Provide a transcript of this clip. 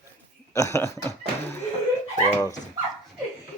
Хлопці.